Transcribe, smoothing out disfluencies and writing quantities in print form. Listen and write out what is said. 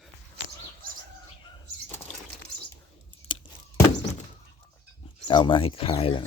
เอามาให้ขายแล้ว